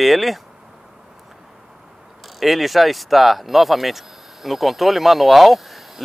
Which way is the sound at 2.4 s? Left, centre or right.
Centre.